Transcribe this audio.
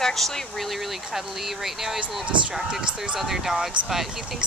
Actually really, really cuddly. Right now he's a little distracted because there's other dogs, but he thinks